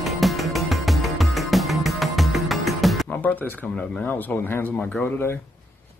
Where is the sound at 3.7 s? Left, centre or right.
Centre.